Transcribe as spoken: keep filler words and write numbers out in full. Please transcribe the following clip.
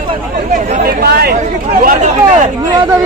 You are the.